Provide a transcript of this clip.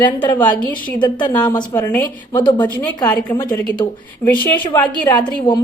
ನಿರಂತರವಾಗಿ ಶ್ರೀದತ್ತ ನಾಮ ಸ್ಮರಣೆ ಮತ್ತು ಭಜನೆ ಕಾರ್ಯಕ್ರಮ ಜರುಗಿತು. ವಿಶೇಷವಾಗಿ ರಾತ್ರಿ.